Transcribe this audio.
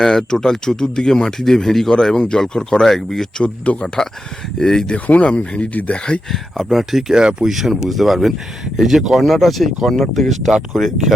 Total চতুর্দিকে মাটি দিয়ে ভেড়ি করা এবং জলখর করা 1 বিঘে 14 কাঠা। এই দেখুন, আমি ভেড়িটি দেখাই, আপনারা ঠিক পজিশন বুঝতে পারবেন। এই যে কর্নারটা আছে, এই কর্নার থেকে স্টার্ট করে খেয়াল।